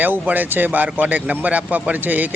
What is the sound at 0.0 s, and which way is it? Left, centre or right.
Speech, right.